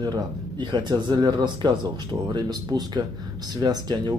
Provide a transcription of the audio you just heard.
Раны. И хотя Зеллер рассказывал, что во время спуска в связке они